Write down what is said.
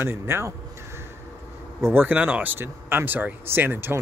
Now, we're working on Austin. I'm sorry, San Antonio.